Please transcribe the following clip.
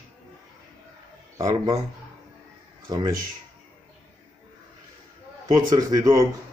4, 5. פה צריך לדאוג.